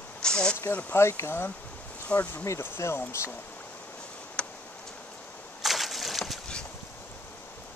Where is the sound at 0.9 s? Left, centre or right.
Left.